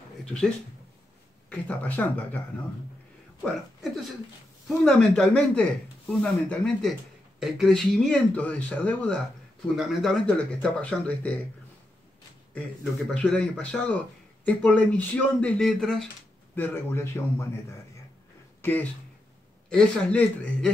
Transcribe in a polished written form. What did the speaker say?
Entonces, ¿qué está pasando acá, no? Bueno, entonces, fundamentalmente, el crecimiento de esa deuda, fundamentalmente lo que está pasando, lo que pasó el año pasado, es por la emisión de letras de regulación monetaria, que es esas letras,